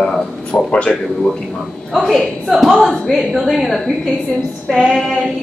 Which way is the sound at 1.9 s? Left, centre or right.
Centre.